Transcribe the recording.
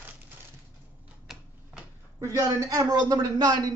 We've got an Emerald number to 99.